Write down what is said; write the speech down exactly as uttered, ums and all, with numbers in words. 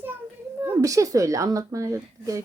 Bir şey söyle, anlatmana gerek.